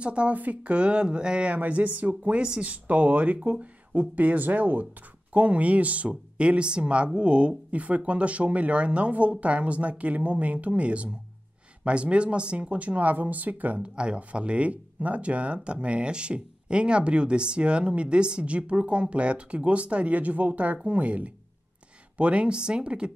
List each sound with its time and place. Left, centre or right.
0.0 s speech: right
1.6 s speech: right
13.8 s speech: centre